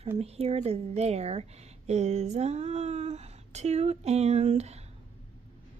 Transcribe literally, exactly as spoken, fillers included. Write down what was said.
From here to there is uh, two and